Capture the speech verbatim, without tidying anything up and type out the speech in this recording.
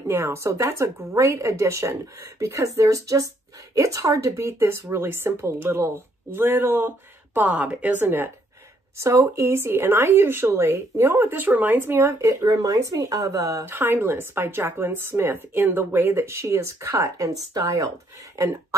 Now. So that's a great addition because there's just, it's hard to beat this really simple little, little bob, isn't it? So easy. And I usually, you know what this reminds me of? It reminds me of a Timeless by Jaclyn Smith in the way that she is cut and styled. And